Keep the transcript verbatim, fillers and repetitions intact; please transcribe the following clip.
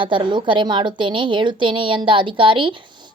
ತರಲು ಕರೆ ಮಾಡುತ್ತೇನೆ, ಹೇಳುತ್ತೇನೆ ಎಂದ ಅಧಿಕಾರಿ.